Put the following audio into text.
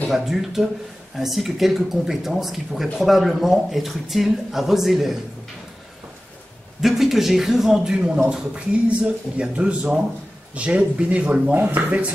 Pour adultes, ainsi que quelques compétences qui pourraient probablement être utiles à vos élèves. Depuis que j'ai revendu mon entreprise, il y a 2 ans, j'aide bénévolement diverses